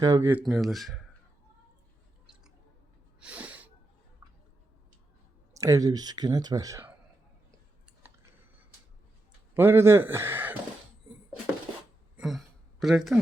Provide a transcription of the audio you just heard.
Kavga etmiyorlar. Evde bir sükunet var. Bu arada bıraktın.